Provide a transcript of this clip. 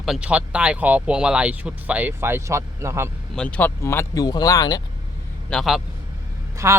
มันช็อตใต้คอพวงมาลัยชุดไฟช็อตนะครับ มันช็อตมัดอยู่ข้างล่างเนี้ย นะครับ ถ้า